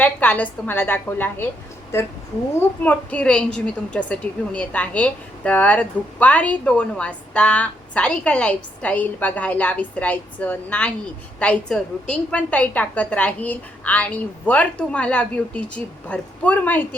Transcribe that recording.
कालच तुम्हाला दाखवलं आहे. तर खूप मोठी रेंज मी तुमच्यासाठी घेऊन येत आहे. तर दुपारी 2 वाजता सारिका लाईफस्टाईल बघायला विसरायचं नाही. ताईचं रुटीन पण ताई टाकत राहील आणि वर तुम्हाला ब्युटीची भरपूर माहिती.